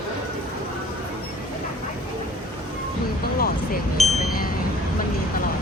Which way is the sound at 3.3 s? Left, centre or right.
Left.